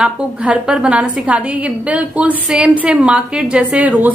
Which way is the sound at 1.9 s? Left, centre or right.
Right.